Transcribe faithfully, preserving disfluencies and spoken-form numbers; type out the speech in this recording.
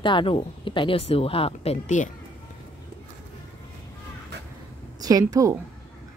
大路一百六十五号本店。前兔。